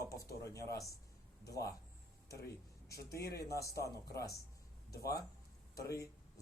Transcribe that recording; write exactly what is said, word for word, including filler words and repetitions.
Повторення. Раз, два, три, чотири. Наостанок. Раз, два, три.